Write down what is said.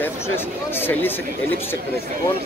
Αίθουσες, στις ελλείψεις εκπαιδευτικών.